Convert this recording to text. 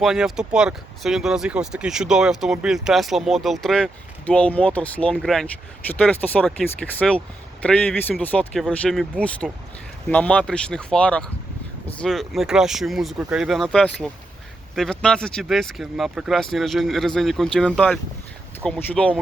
Пані Автопарк. Сьогодні до нас їхав ось такий чудовий автомобіль Tesla Model 3 Dual Motors Long Range. 440 кінських сил, 3,8 до сотки в режимі бусту, на матричних фарах з найкращою музикою, яка йде на Теслу. 19 диски на прекрасній резині Continental в такому чудовому.